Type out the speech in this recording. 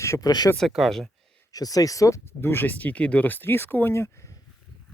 Про що це каже? Що цей сорт дуже стійкий до розтріскування.